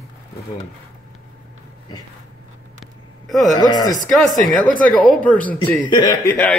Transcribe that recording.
Oh, that looks disgusting. That looks like an old person's teeth. Yeah.